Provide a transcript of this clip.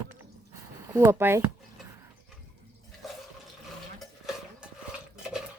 คั่วไป